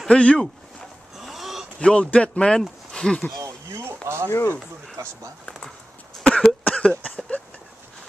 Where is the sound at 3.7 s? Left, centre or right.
Right.